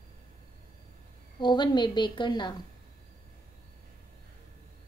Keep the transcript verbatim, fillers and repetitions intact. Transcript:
Oven में bake करना।